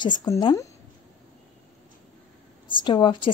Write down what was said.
చేసుకుందాం. Stove off.